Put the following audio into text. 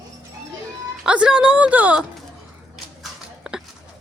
Azra ne oldu?